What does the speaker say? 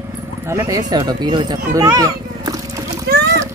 നല്ല ടേസ്റ്റാണ് കേട്ടോ പീര വെച്ചാൽ കൂടുതൽ.